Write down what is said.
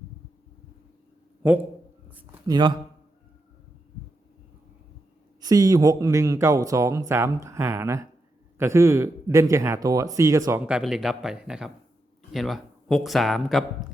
6นี่เนาะ4 6 1 9 2 3 5นะ ก็คือเด่นแค่หาตัว4กับ2กลายเป็นเลขดับไปนะครับ เห็นว่า63กับ